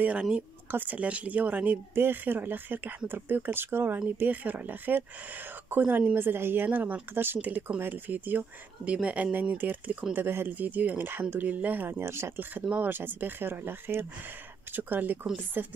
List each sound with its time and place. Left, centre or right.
0.0 s speech: centre